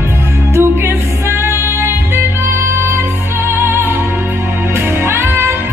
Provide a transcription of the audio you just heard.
Tu che sei diverso.